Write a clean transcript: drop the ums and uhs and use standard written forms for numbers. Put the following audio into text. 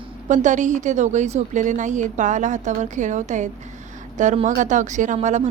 पण तरीही ते दोघंही झोपलेले नाही आहेत, बाळाला हातावर खेळवत आहेत. तर मग आता अक्षय रमाला.